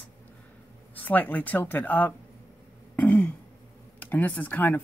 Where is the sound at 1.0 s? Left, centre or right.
Left.